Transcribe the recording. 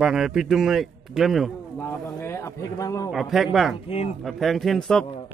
Bang pitum nai klem yo. La bang aphek bang lo. Aphek bang. Aphek thin sop.